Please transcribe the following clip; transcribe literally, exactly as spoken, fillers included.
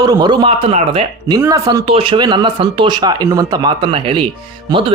ಅವರು ಮರು ಮಾತನಾಡದೆ ನಿನ್ನ ಸಂತೋಷವೇ ನನ್ನ ಸಂತೋಷ ಎನ್ನುವಂತ ಮಾತನ್ನ ಹೇಳಿ ಮದುವೆ.